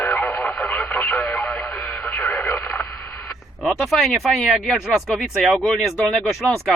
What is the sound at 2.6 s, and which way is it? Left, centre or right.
Speech, centre.